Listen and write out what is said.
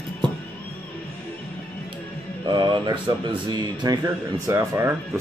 Next up is the Tankard and Sapphire.